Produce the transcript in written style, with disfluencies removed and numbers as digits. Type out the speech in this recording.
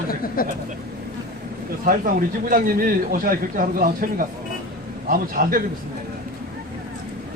사실상 우리 지부장님이 오셔야 걱정하는 건 아마 처음인 것 같습니다. 아무 잘 되고 있습니다. 예.